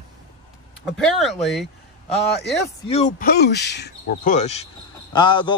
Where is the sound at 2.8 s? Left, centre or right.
Left.